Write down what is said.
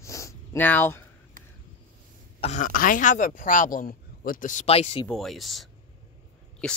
Now, I have a problem with the Spicy Boys. You